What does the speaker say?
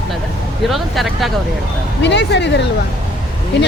ಇರೋದನ್ನ ಕರೆಕ್ಟಾಗಿ ಅವ್ರು ಹೇಳ್ತಾರೆ. ವಿನಯ್ ಸರ್ ಇದಾರಲ್ವಾ?